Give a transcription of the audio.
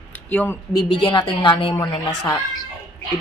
Yung bibigyan natin yung nanay mo na nasa